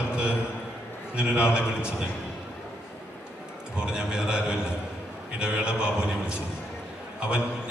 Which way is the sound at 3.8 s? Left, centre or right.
Centre.